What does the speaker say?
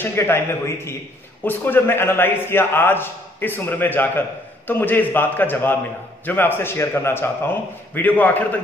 के टाइम में हुई थी, उसको जब मैं एनालाइज किया आज इस उम्र में जाकर, तो मुझे इस बात का जवाब मिला जो मैं आपसे शेयर करना चाहता हूं। वीडियो को आखिर तक।